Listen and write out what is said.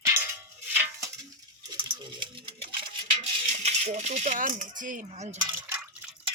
কতটা নিচে মাল যায়।